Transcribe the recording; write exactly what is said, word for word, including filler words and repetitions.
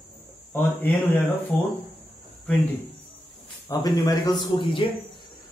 और A N हो जाएगा फोर ट्वेंटी। आप इन न्यूमेरिकल्स को कीजिए।